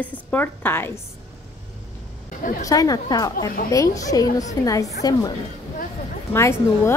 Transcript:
Esses portais. O Chinatown é bem cheio nos finais de semana, mas no